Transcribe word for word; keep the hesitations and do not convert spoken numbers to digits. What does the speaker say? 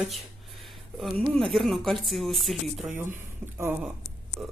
Ну, навірно, кальцієвою селітрою. Ага.